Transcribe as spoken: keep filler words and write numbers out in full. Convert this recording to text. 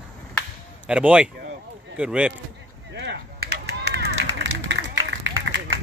Atta boy. Good rip. Yeah.